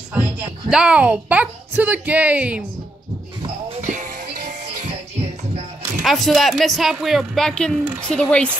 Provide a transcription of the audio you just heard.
Now, back to the game. After that mishap, we are back into the race.